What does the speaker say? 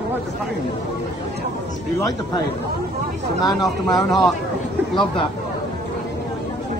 I like the pain. You like the pain? It's a man after my own heart. Love that.